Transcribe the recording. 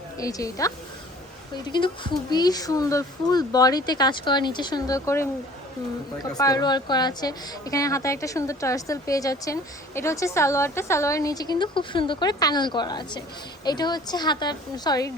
এই যে এটা, তো এটা কিন্তু খুবই সুন্দর, ফুল বডিতে কাজ করা, নিচে সুন্দর করে পার্ল ওয়ার্ক করা আছে। এখানে হাতায় একটা সুন্দর টার্সেল পেয়ে যাচ্ছেন। এটা হচ্ছে সালোয়ারটা, সালোয়ারের নিচে কিন্তু খুব সুন্দর করে প্যানেল করা আছে। এটা হচ্ছে হাতার, সরি।